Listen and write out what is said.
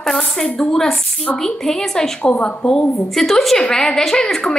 Pra ela ser dura assim. Alguém tem essa escova polvo? Se tu tiver, deixa aí nos comentários.